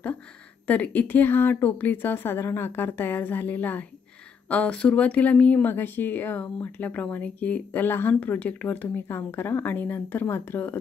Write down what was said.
तर इथे हा टोपलीचा साधारण आकार तयार झालेला आहे. सुरुवातीला मी मगाशी म्हटल्याप्रमाणे की लहान प्रोजेक्टवर तुम्ही काम करा आणि नंतर मात्र.